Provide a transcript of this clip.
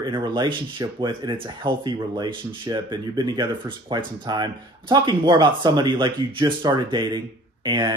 In a relationship with, and it's a healthy relationship and you've been together for quite some time. I'm talking more about somebody like you just started dating and